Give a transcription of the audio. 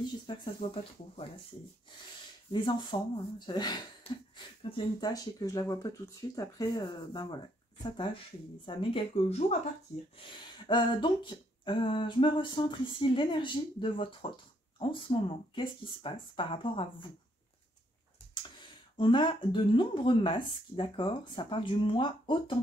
J'espère que ça se voit pas trop. Voilà, c'est les enfants. Hein. Quand il y a une tâche et que je la vois pas tout de suite, après, ben voilà, ça tâche et ça met quelques jours à partir. Donc, je me recentre ici l'énergie de votre autre. En ce moment, qu'est-ce qui se passe par rapport à vous? On a de nombreux masques, d'accord? Ça parle du moi authentique.